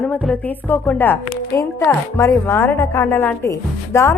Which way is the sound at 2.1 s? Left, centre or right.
Left.